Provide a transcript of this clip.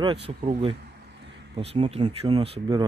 С супругой. Посмотрим, что насобирали.